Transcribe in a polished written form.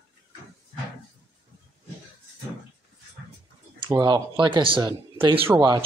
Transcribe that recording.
Well, like I said, thanks for watching.